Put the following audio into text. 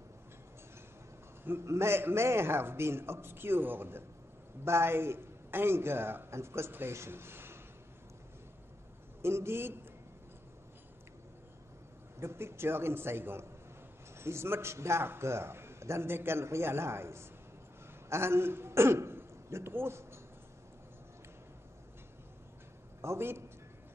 may have been obscured by anger and frustration. Indeed, the picture in Saigon is much darker than they can realize. And the truth of it